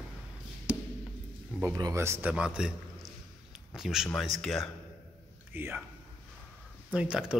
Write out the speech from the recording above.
Bobrowe tematy, Team Szymańskie i ja. No i tak to.